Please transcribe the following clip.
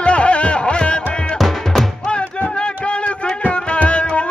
لائے ہوئے نی۔ اوئے جیہدے کول سکھ لئے۔